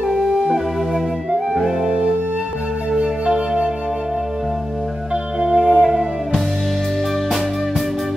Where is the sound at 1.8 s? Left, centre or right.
Right.